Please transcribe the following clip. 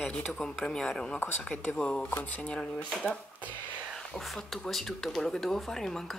Edito con Premiere una cosa che devo consegnare all'università. Ho fatto quasi tutto quello che devo fare, mi manca